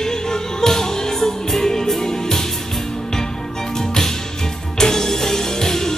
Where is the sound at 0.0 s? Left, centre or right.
Centre.